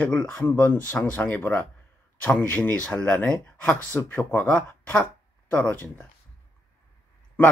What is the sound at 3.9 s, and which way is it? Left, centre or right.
Speech, left.